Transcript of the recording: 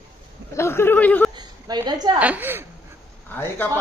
लवकर होळी. मैदाच्या. आहे का?